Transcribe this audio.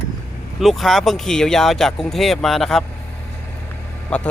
ลูกค้าเพิ่งขี่ยาวๆจากกรุงเทพมานะครับ มา